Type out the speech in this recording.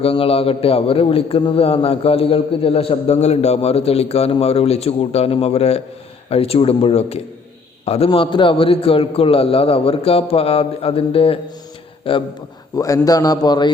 മൃഗങ്ങളാകട്ടെ അവരെ വിളിക്കുന്നത് ആ നാക്കാലികൾക്ക് ചില ശബ്ദങ്ങളുണ്ടാകും, അവരെ തെളിക്കാനും അവരെ വിളിച്ചു കൂട്ടാനും അവരെ അഴിച്ചു വിടുമ്പോഴൊക്കെ അത് മാത്രമേ അവർ കേൾക്കുള്ളൂ. അല്ലാതെ അവർക്ക് അതിന്റെ എന്താണ് ആ പറയുന്നത്.